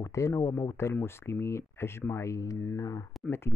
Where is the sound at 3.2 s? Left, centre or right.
Left.